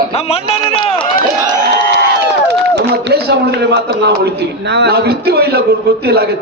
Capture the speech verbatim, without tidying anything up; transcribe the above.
ನಮ್ಮ ಅಣ್ಣನ. ನಮ್ಮ ದೇಶ ಉಳಿದ್ರೆ ಮಾತ್ರ ನಾವು ಉಳಿತೀವಿ. ನಾವು ಇರ್ತೀವೋ ಇಲ್ಲ ಗೊ- ಗೊತ್ತಿಲ್ಲ.